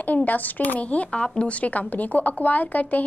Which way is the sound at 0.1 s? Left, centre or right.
Left.